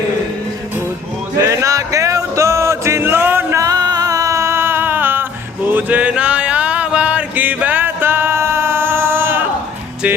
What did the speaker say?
বুঝে না কেউ তো চিনল না, বুঝে না আমার কি ব্যথা।